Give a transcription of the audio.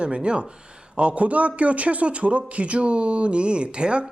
냐면요. 고등학교 최소 졸업 기준이 대학